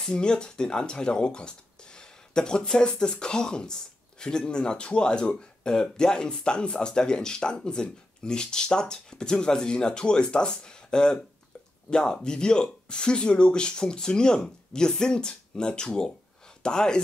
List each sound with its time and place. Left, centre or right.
0.0 s speech: centre